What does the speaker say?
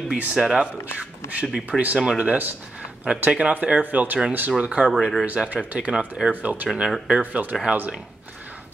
Be set up. It should be pretty similar to this. But I've taken off the air filter, and this is where the carburetor is after I've taken off the air filter and the air filter housing.